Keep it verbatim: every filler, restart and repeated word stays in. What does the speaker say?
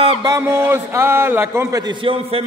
Vamos a la competición femenina.